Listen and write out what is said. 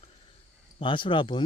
마수라분.